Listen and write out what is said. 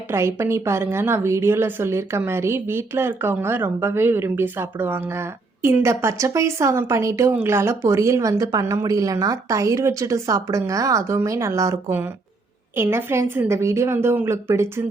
Try பண்ணி பாருங்கள். நான் வீடியோவில் சொல்லியிருக்க மாதிரி வீட்டில் இருக்கவங்க ரொம்பவே விரும்பி சாப்பிடுவாங்க. இந்த பச்சை பயிர் சாதம் பண்ணிவிட்டு உங்களால் பொரியல் வந்து பண்ண முடியலன்னா தயிர் வச்சுட்டு சாப்பிடுங்க, அதுவுமே நல்லாயிருக்கும். என்ன ஃப்ரெண்ட்ஸ், இந்த வீடியோ வந்து உங்களுக்கு பிடிச்சிருந்து.